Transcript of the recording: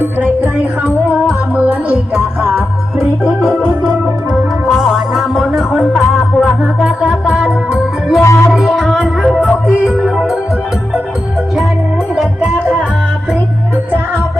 ใครๆ เขาว่าเหมือนอีกาขาบพริก พ่อหน้ามนคนปากว่าหากากากัน อย่าได้อ่านทั้งก็กิน ฉันกับกาขาบพริก จะเอาไป